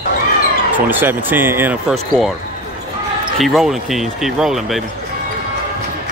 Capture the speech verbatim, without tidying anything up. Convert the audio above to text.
twenty-seven ten in the first quarter. Keep rolling, Kings. Keep rolling, baby.